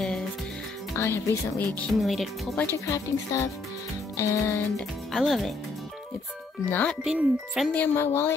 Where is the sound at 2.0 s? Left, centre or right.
Centre.